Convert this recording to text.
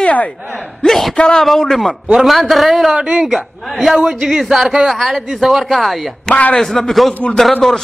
Yahay lix kalaaba u dhiman. War maanta Raila Odinga yaa wejigiisa arkay oo xaaladiisa war ka haya? Ma caraysna because guuldarra.